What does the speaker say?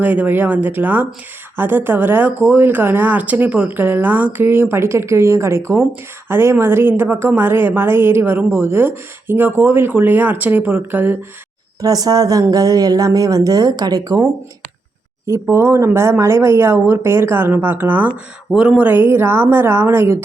இது வழியாக வந்துக்கலாம். அதை தவிர கோவிலுக்கான அர்ச்சனை பொருட்கள் எல்லாம் கீழேயும் படிக்கட்டு கீழேயும் கிடைக்கும். அதே மாதிரி இந்த பக்கம் மலை ஏறி வரும்போது இங்கே கோவிலுக்குள்ளேயும் அர்ச்சனை பொருட்கள், பிரசாதங்கள் எல்லாமே வந்து கிடைக்கும். இப்போது நம்ம மலைவையாவூர் பெயர் காரணம் பார்க்கலாம். ஒரு முறை ராம ராவண யுத்தம்.